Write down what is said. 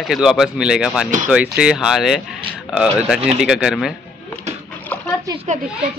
के वापस मिलेगा पानी। तो ऐसे हाल है दादी का घर में। हर चीज़ का दिक्कत।